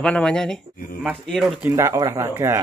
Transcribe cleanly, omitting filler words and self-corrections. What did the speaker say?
Apa namanya ini? Mas Irur cinta olahraga.